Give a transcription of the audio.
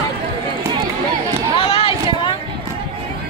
Bye bye, se va.